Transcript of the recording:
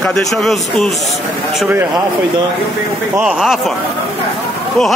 Cadê? Deixa eu ver os... Deixa eu ver, Rafa e Dan. Ó, Rafa. Ô,